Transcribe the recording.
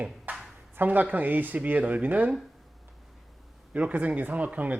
삼각형 ACB의 넓이는 이렇게 생긴 삼각형의